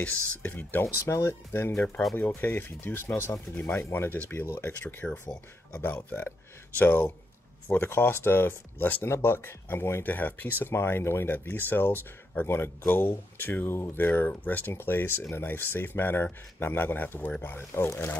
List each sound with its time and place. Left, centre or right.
0.0 s speech: left
1.0 s speech: left
1.8 s speech: centre
2.1 s speech: left
5.0 s speech: left
5.3 s speech: left